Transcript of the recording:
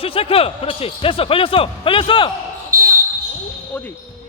슛 체크. 그렇지. 됐어. 걸렸어. 걸렸어. 어디?